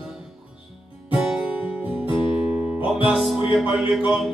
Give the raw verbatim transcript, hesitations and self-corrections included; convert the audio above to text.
O mes, kurie palikom.